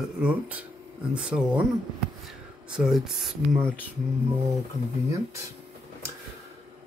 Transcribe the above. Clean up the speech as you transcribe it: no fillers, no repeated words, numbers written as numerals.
Route and so on. So it's much more convenient.